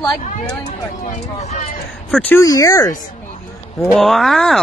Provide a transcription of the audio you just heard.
Like grilling for like 2 years. For 2 years? Maybe. Wow.